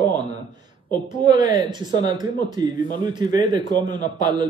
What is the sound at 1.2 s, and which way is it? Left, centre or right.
Speech, centre.